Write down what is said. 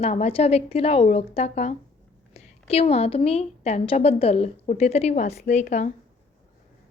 नावाच्या व्यक्तीला ओळखता का? किंवा तुम्ही त्यांच्याबद्दल कुठेतरी वाचले का?